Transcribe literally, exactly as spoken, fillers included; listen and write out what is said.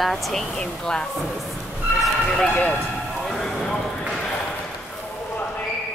Latte in glasses. It's really good.